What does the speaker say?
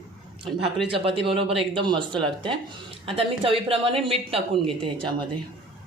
भाकरी चपातीबरोबर एकदम मस्त लागते. आता मी चवीप्रमाणे मीठ टाकून घेते ह्याच्यामध्ये.